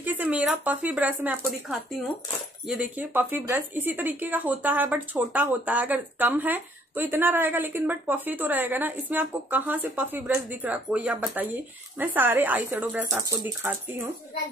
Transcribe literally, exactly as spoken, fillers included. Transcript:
तरीके से मेरा पफी ब्रश मैं आपको दिखाती हूँ। ये देखिए पफी ब्रश इसी तरीके का होता है, बट छोटा होता है। अगर कम है तो इतना रहेगा, लेकिन बट पफी तो रहेगा ना। इसमें आपको कहाँ से पफी ब्रश दिख रहा है कोई आप बताइए। मैं सारे eye shadow brush आपको दिखाती हूँ।